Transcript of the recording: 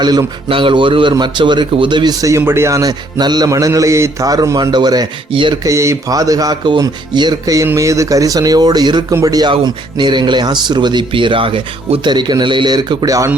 நாங்கள் ஒருவர் மற்றவருக்கு உதவி செய்யும்படியான நல்ல மனநிலையை தாரும் ஆண்டவரே. இயற்கையை பாதுகாக்கவும் இயற்கையின் மீது கரிசனையோடு இருக்கும்படியாகவும் நீர் எங்களை ஆசீர்வதிப்பீராக. உத்தரிக்க நிலையில இருக்கக்கூடிய ஆன்மா.